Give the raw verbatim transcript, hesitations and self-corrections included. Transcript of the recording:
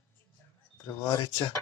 Привариться.